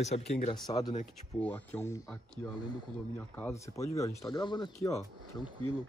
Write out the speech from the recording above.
Sabe o que é engraçado, né? Que tipo, aqui, ó, além do condomínio, a casa, você pode ver, ó, a gente tá gravando aqui, ó, tranquilo.